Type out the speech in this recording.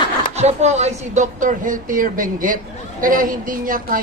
Siya po ay si Dr. Healthier Benguet. Kaya hindi niya kaya.